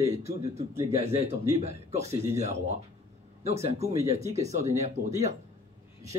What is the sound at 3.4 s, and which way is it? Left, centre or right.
A man's voice, right.